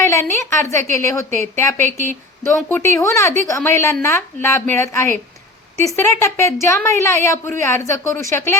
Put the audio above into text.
महिलांनी अर्ज केले होते. त्यापैकी 2 कोटीहून अधिक महिलांना लाभ मिळत आहे. तिसऱ्या टप्प्यात ज्या महिला यापूर्वी अर्ज करू शकल्या.